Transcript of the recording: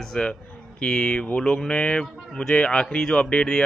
कि वो लोग ने मुझे आखिरी जो अपडेट दिया।